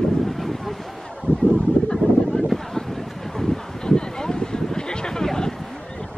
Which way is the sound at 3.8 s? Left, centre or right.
Centre.